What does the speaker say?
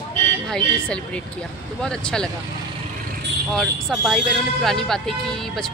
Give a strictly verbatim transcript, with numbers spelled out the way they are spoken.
भाई दूज सेलिब्रेट किया, तो बहुत अच्छा लगा। और सब भाई बहनों ने पुरानी बातें की, बचपन।